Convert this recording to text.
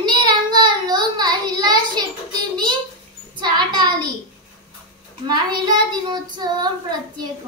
అన్ని రంగాల్లో మహిళా శక్తిని చాటాలి. మహిళా దినోత్సవం ప్రత్యేకం.